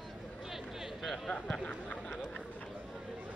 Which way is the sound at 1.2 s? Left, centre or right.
Centre.